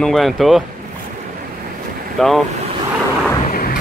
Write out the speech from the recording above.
Não aguentou. Então.